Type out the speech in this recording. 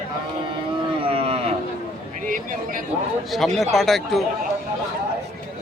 সামনের পাটা একটু।